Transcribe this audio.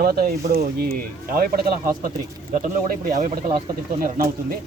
తర్వాత ఇప్పుడు ఈ 50 పడకల ఆసుపత్రి గతంలో కూడా ఇప్పుడు 50 పడకల ఆసుపత్రితోనే రన్ అవుతుంది.